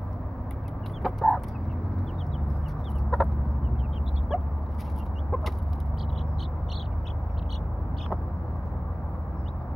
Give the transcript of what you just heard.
(no speech)